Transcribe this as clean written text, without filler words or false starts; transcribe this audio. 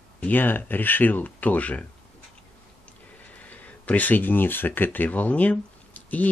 Я решил тоже присоединиться к этой волне и